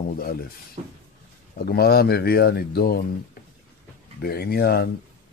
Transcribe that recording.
עמוד א'. הגמרא מביאה נידון בעניין.